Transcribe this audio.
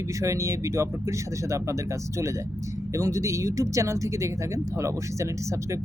বিষয় নিয়ে video upload করি সাথে সাথে আপনাদের কাছে চলে যায়। এবং যদি ইউটিউব চ্যানেল থেকে দেখে থাকেন তাহলে অবশ্যই চ্যানেলটি সাবস্ক্রাইব।